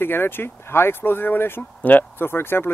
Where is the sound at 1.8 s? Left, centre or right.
Left.